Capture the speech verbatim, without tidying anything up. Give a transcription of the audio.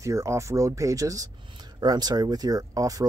Your off-road pages, or I'm sorry, with your off-road.